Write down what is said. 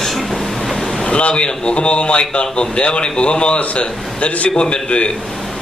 அல்லாஹ்வை நாம் முகமுகமாய் காண்போம், தேவனை முகமாக தரிசிப்போம் என்று.